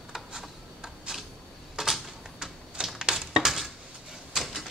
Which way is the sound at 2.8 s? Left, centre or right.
Right.